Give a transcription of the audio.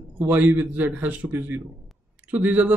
Y with Z has to be 0. So these are the